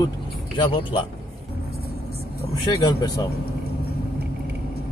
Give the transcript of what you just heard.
Já volto lá. Estamos chegando, pessoal.